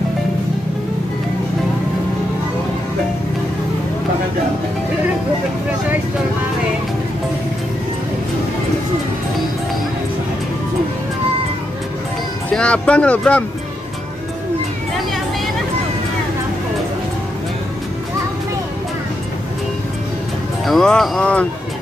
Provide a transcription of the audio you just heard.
Sing abang lho, Bram. Oh.